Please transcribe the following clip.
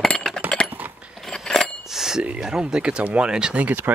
Let's see, I don't think it's a 1 inch. I think it's probably